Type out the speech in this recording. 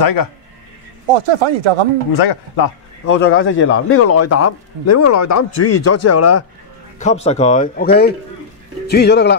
使㗎。哦，即係反而就咁。唔使嘅。嗱，我再解釋一次，嗱，呢個內膽，你嗰個內膽煮熱咗之後咧，吸實佢，OK，煮熱咗得㗎啦。